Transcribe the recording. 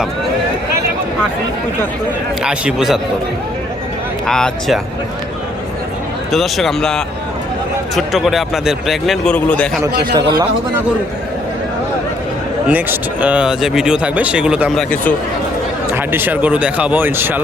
80 75। 80 75। আচ্ছা, তো দর্শক, আমরা ছোট্ট করে আপনাদের প্রেগনেন্ট গরুগুলো দেখানোর চেষ্টা করলাম। নেক্সট যে ভিডিও থাকবে সেগুলোতে আমরা কিছু হাড্ডিসার গরু দেখাবো ইনশাল্লাহ।